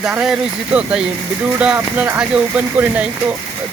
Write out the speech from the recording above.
দাঁড়ায় রয়েছি তো, তাই ভিডিওটা আপনার আগে ওপেন করি নাই তো।